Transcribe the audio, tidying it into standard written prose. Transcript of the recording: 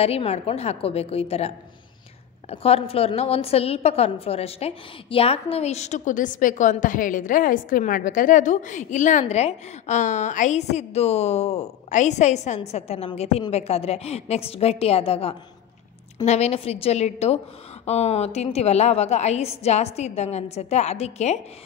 ಸರಿ ಮಾಡ್ಕೊಂಡು ಹಾಕ್ಕೋಬೇಕು ಈ ಥರ ಕಾರ್ನ್ಫ್ಲೋರ್ನ. ಒಂದು ಸ್ವಲ್ಪ ಕಾರ್ನ್ಫ್ಲೋರ್ ಅಷ್ಟೇ. ಯಾಕೆ ನಾವು ಇಷ್ಟು ಕುದಿಸ್ಬೇಕು ಅಂತ ಹೇಳಿದರೆ, ಐಸ್ ಕ್ರೀಮ್ ಮಾಡಬೇಕಾದ್ರೆ ಅದು ಇಲ್ಲ ಅಂದರೆ ಐಸಿದ್ದು ಐಸ್ ಐಸ್ ಅನಿಸುತ್ತೆ ನಮಗೆ ತಿನ್ನಬೇಕಾದ್ರೆ. ನೆಕ್ಸ್ಟ್ ಗಟ್ಟಿ ಆದಾಗ ನಾವೇನು ಫ್ರಿಜ್ಜಲ್ಲಿಟ್ಟು ತಿಂತೀವಲ್ಲ, ಆವಾಗ ಐಸ್ ಜಾಸ್ತಿ ಇದ್ದಂಗೆ ಅನಿಸುತ್ತೆ. ಅದಕ್ಕೆ.